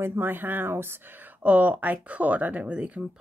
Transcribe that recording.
With my house, or I could, I don't know whether you can.